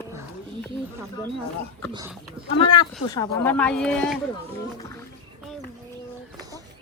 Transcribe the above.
আমার আত্ম সব আমার মাইয়ে।